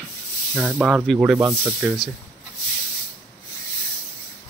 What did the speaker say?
यहाँ बाहर भी घोड़े बांध सकते हैं वैसे।